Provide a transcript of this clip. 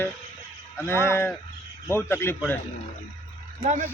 અને બહુ તકલીફ પડે છે.